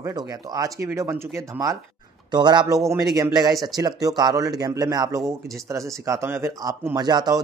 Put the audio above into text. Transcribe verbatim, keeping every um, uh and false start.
Profit हो गया। तो आज की वीडियो बन चुकी है धमाल। तो अगर आप लोगों को मेरी game play guys अच्छी लगती हो, car wallet game play मैं आप लोगों को जिस तरह से सिखाता हूँ या फिर आपको मजा आता हो।